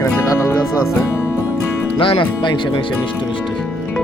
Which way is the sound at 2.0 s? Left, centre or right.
Left.